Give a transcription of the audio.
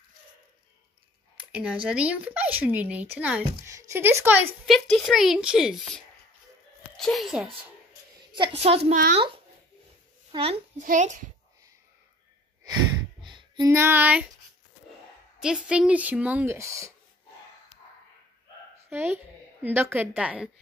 And those are the information you need to know. So this guy is 53 inches. Jesus. Is that the size of my arm? Hold on, his head. No. This thing is humongous. See? Look at that.